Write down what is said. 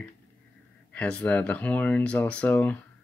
Has the horns also.